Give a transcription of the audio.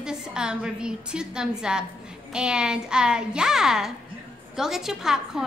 This review 2 thumbs up, and yeah, go get your popcorn.